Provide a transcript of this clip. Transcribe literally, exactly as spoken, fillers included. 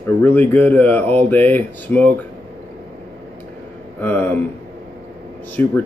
A really good uh, all-day smoke. Um, super.